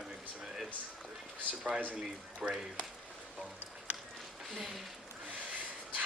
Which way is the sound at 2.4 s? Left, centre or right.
Right.